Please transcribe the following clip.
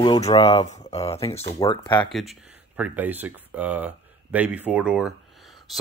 Wheel drive, I think it's the work package. Pretty basic baby four-door.